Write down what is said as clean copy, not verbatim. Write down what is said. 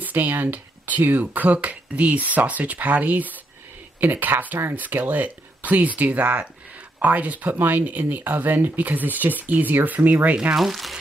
Stand to cook these sausage patties in a cast iron skillet, please do that. I just put mine in the oven because it's just easier for me right now.